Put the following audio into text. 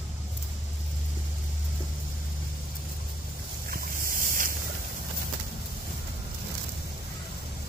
(no speech)